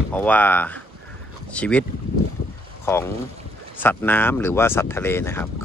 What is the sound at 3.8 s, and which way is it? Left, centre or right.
Speech, centre.